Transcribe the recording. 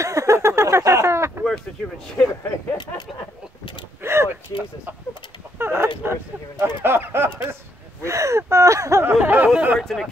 It's definitely worse than human shit, right? Oh, Jesus. That is worse than human shit. We both worked in a